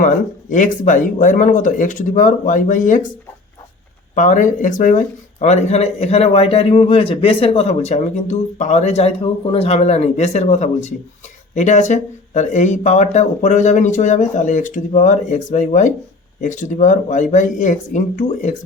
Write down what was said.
মান x by ওয়াইয়ের মান কত? X to the power y by x, পাওয়ারে x by Y. আমার এখানে ওয়াইটা রিমুভ হয়েছে, বেসের কথা বলছি আমি কিন্তু, পাওয়ারে যাই থাকুক কোনো ঝামেলা নেই, বেসের কথা বলছি। এটা আছে, তাহলে এই পাওয়ারটা উপরেও যাবে, নিচেও যাবে। তাহলে x to the power x by y, x to the power y by x into x.